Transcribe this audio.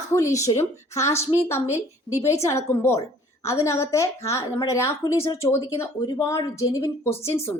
രാഹുൽ ഈശ്വരും ഹാഷ്മിയും തമ്മിൽ ഡിബേറ്റ് നടക്കുമ്പോൾ അതിനകത്തെ നമ്മുടെ രാഹുൽ ഈശ്വർ ചോദിക്കുന്ന ഒരുപാട് ജെനുവിൻ ക്വസ്റ്റ്യൻസ് ഉണ്ട്.